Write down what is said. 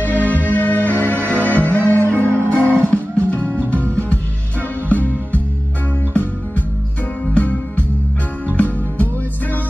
Boys.